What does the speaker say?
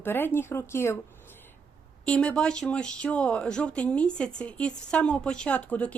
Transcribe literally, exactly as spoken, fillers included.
Попередніх років. І ми бачимо, що жовтень місяць із самого початку до кінця.